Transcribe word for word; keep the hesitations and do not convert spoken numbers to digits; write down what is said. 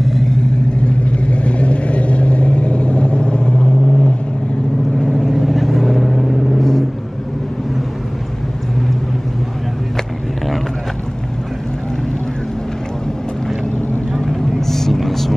Yeah. Seen this one.